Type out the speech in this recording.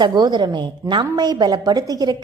சகோதரமே, நம்மை பலப்படுத்துகிற.